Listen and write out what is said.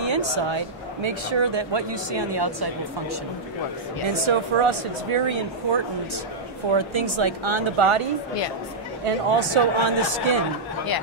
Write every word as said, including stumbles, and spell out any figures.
Inside, make sure that what you see on the outside will function. Works, yes. And so for us, it's very important for things like on the body Yeah. and also on the skin. Yeah.